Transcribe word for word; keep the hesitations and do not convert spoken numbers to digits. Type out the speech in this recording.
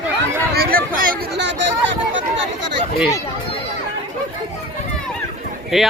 ए. हे.